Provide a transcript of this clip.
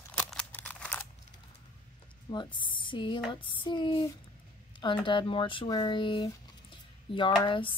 Let's see, let's see. Undead Mortuary, Yaris.